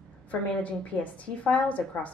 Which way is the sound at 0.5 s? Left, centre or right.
Left.